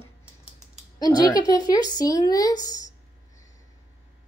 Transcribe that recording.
And Jacob, if you're seeing this,